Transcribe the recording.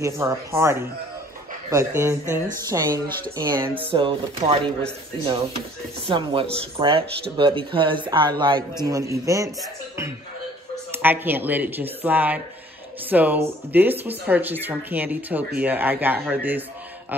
Give her a party. But then things changed, and so the party was, you know, somewhat scratched. But because I like doing events, I can't let it just slide. So this was purchased from Candytopia. I got her this